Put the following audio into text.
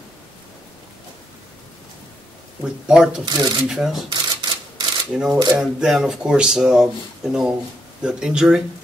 With part of their defense, and then of course, that injury.